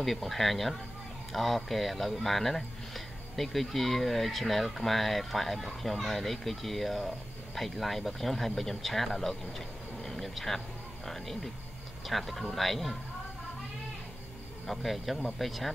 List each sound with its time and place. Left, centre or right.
0.0 s speech: centre
10.0 s a sound: centre
11.1 s speech: centre
14.7 s speech: centre